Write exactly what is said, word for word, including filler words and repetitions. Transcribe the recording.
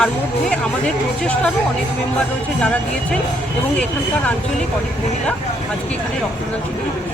তার মধ্যে আমাদের প্রচেষ্টারও অনেক মেম্বার রয়েছে যারা দিয়েছেন এবং এখানকার আঞ্চলিক অনেক মহিলা আজকে এখানে রক্তদান শিবিরে।